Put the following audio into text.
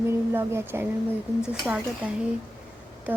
Mini blog या चॅनलमध्ये तुमचं स्वागत आहे. तर.